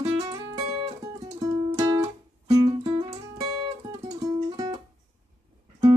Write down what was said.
(no speech)